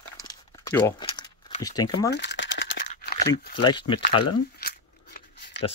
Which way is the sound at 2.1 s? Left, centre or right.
Left.